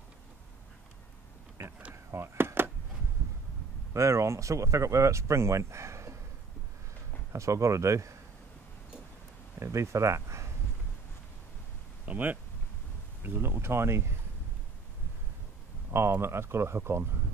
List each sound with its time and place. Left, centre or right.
1.6 s speech: right
2.0 s a sound: right
3.9 s speech: right
7.3 s speech: right
9.6 s speech: right
12.1 s speech: right
15.9 s speech: right